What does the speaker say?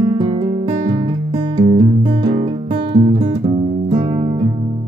(no speech)